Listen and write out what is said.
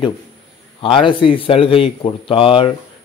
அரசு சலுகை கொடுத்தால்.